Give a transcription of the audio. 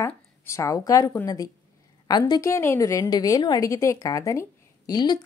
షావుకారుకున్నది. అందుకే నేను 2000 అడిగితే కాదని ఇల్లు.